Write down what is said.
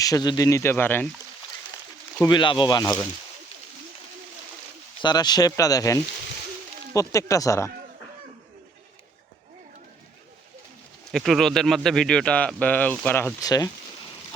যদি নিতে পারেন খুবই লাভবান হবেন। চারার শেপটা দেখেন, প্রত্যেকটা চারা। একটু রোদের মধ্যে ভিডিওটা করা হচ্ছে।